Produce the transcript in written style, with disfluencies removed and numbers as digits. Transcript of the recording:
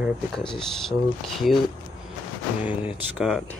Because he's so cute, and it's got